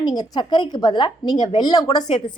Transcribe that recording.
நீங்கள் சர்க்கரைக்கு பதிலாக நீங்கள் வெல்லம் கூட சேர்த்து.